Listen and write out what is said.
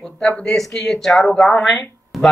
उत्तर प्रदेश के ये चारों गांव हैं।